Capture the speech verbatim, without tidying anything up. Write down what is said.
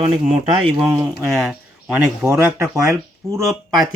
অনেক মোটা এবং অনেক বড় একটা কয়েল, পুরো পাতি।